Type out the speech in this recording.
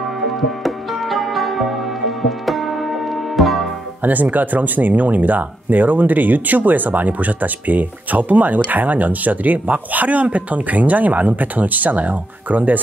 안녕하십니까, 드럼치는 임용훈입니다. 네, 여러분들이 유튜브에서 많이 보셨다시피 저뿐만 아니고 다양한 연주자들이 막 화려한 패턴, 굉장히 많은 패턴을 치잖아요. 그런데